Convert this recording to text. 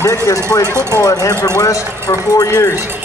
Nick has played football at Hanford West for 4 years.